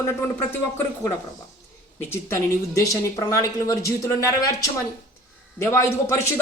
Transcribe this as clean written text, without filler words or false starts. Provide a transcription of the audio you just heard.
ఉన్నటువంటి ప్రతి ఒక్కరికి కూడా ప్రభా, నీ చిత్తాన్ని, నీ ఉద్దేశాన్ని, ప్రణాళికలు వారి జీవితంలో నెరవేర్చమని దేవా, ఇదిగో పరిశుద్ధ.